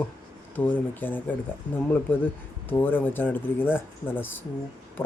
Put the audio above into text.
തോരൻ വയ്ക്കാനൊക്കെ എടുക്കാം. നമ്മളിപ്പോൾ ഇത് തോരൻ വെച്ചാണ് എടുത്തിരിക്കുന്നത്. നല്ല സൂപ്പർ.